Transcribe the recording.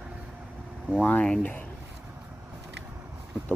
Lined with the